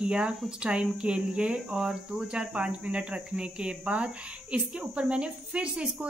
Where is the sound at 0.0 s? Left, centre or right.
Centre.